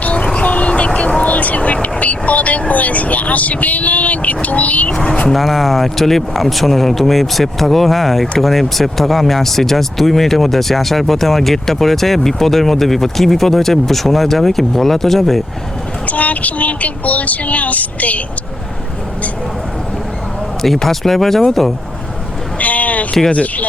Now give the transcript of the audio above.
তখন থেকে বলছি বিপদে পড়েছি, আসবে না নাকি তুমি? না না, অ্যাকচুয়ালি শোনো শোনো, তুমি সেফ থাকো, হ্যাঁ একটুখানি সেফ থাকো, আমি আসছি, জাস্ট 2 মিনিটের মধ্যে আসছি। আসার পথে আমার গেটটা পড়েছে, বিপদের মধ্যে বিপদ। কি বিপদ হয়েছে শোনা যাবে কি, বলা তো যাবে? তোমাকে বলছি আমি আসতে। এই ফার্স্ট ফ্লাইওভারে যাবো তো? হ্যাঁ। ঠিক আছে।